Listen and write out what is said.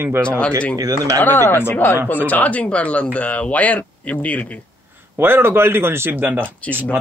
பேடும் okay. இது வந்து magnetic. இப்போ இந்த சார்ஜிங் பேட்ல அந்த ஒயர் எப்படி இருக்கு? ஒயரோட குவாலிட்டி கொஞ்சம் சீப் தான்டா.